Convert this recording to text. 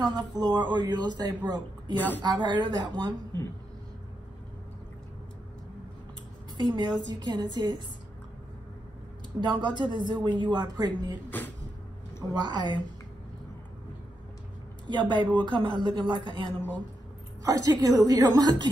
On the floor or you'll stay broke. Yep, I've heard of that one. Females, you can attest. Don't go to the zoo when you are pregnant. Why? Your baby will come out looking like an animal, particularly a monkey.